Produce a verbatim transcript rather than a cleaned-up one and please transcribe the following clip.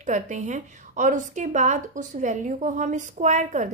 करते हैं और उसके बाद उस वैल्यू को हम स्क्वायर कर।